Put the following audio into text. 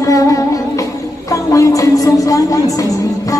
梦，当为赠送感情。